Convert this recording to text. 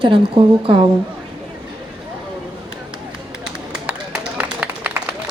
Ранкову каву.